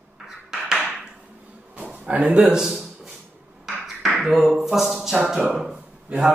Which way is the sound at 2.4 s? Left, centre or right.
Centre.